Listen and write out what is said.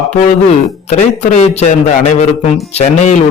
அப்பொழுது திரைத்துறையைச் சேர்ந்த அனைவருக்கும் சென்னையில்